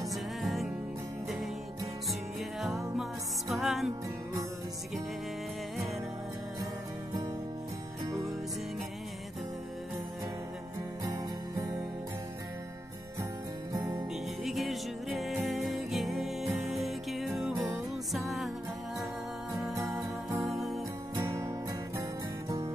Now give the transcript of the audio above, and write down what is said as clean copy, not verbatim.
Ózińdey súye almaspan ózgeni, óziń ediń. Eger júrek ekew bolsa.